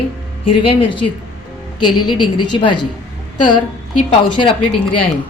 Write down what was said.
हिरव्या मिरचीत केलेली डिंगरीची भाजी. तर ही पावशेर आपली डिंगरी आहे.